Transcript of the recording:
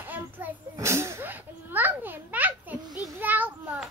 And places in muck and backs and digs out muck.